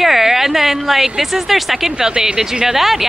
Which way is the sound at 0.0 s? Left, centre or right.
Centre.